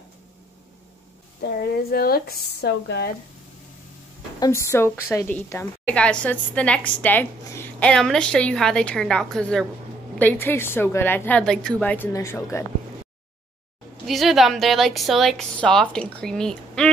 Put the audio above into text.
There it is. It looks so good. I'm so excited to eat them. Hey guys, so it's the next day, and I'm going to show you how they turned out because they taste so good. I've had like 2 bites and they're so good. These are them. They're so soft and creamy.